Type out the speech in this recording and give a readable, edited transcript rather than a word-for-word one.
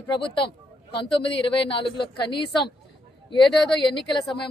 ప్రభుత్వం 1924లో కనీసం ఏదేదో ఎన్నికల సమయం.